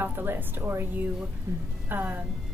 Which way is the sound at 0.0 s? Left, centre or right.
Right.